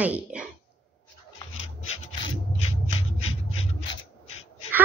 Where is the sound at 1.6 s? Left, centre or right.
Left.